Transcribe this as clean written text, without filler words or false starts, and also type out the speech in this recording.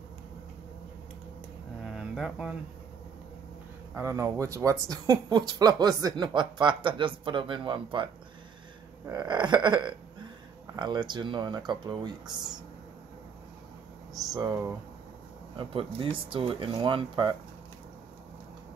And that one, I don't know which flowers in what pot. I just put them in one pot. I'll let you know in a couple of weeks. So I put these two in one pot.